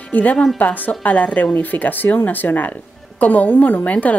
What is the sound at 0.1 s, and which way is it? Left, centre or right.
A woman's voice, left.